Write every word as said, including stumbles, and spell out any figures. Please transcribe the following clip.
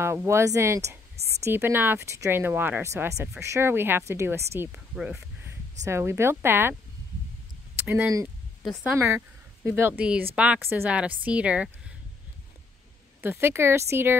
uh, wasn't steep enough to drain the water. So I said, for sure, we have to do a steep roof. So we built that. And then the summer, we built these boxes out of cedar. The thicker cedar.